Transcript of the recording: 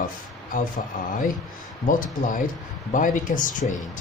Of alpha I multiplied by the constraint.